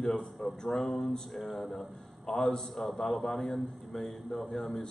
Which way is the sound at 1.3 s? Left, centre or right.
Centre.